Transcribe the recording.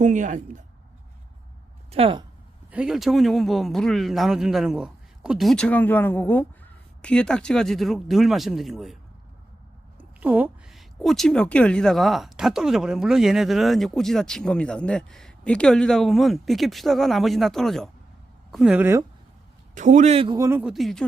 좋은 게 아닙니다. 자, 해결책은 요건 뭐 물을 나눠준다는 거, 그거 누차 강조하는 거고 귀에 딱지가 지도록 늘 말씀드린 거예요. 또 꽃이 몇 개 열리다가 다 떨어져 버려요. 물론 얘네들은 이제 꽃이 다 진 겁니다. 근데 몇 개 열리다가 보면 몇 개 피다가 나머지 다 떨어져. 그럼 왜 그래요? 겨울에 그거는 그것도 일조.